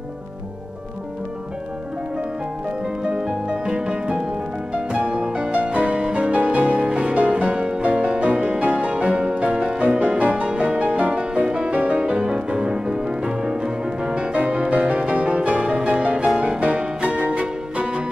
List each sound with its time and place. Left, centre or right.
3.2 s music: right
5.2 s music: right
5.5 s music: right
6.8 s music: right
7.2 s music: right
9.8 s music: right
10.5 s music: right
10.9 s music: right
11.1 s music: right
11.7 s music: right; by 14.1 s centre
14.1 s music: right
17.3 s music: right